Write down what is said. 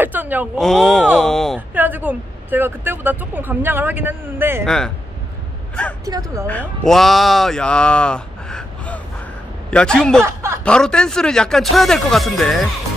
살쪘냐고. 그래가지고 제가 그때보다 조금 감량을 하긴 했는데 네. 티가 좀 나나요? 와, 야. 야, 지금 뭐 바로 댄스를 약간 쳐야 될 것 같은데.